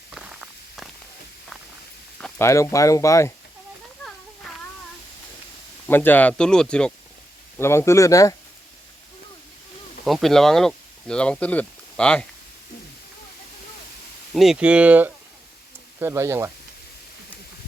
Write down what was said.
ไปลงไปลงไป ทำไมต้องถอดรองเท้าอ่ะ มันจะตุลูดสิลูก ระวังตุลูดนะ น้องปิ่นระวังนะลูกเดี๋ยวระวังตุลูดไป นี่คือ เคลื่อนไหวยังไง